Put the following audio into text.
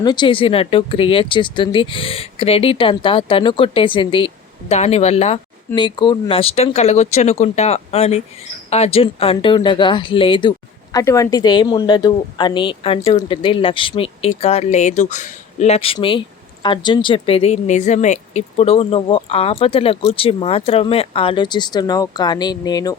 చేసినట్టు క్రియేట్ చేస్తుంది. క్రెడిట్ అంతా తను కొట్టేసింది. దానివల్ల నీకు నష్టం కలగొచ్చనుకుంటా అని అర్జున్ అంటూ ఉండగా, లేదు, అటువంటిదేముండదు అని అంటూ ఉంటుంది లక్ష్మి. ఇక లేదు లక్ష్మి, అర్జున్ చెప్పేది నిజమే. ఇప్పుడు నువ్వు ఆపదల గూర్చి మాత్రమే ఆలోచిస్తున్నావు, కానీ నేను.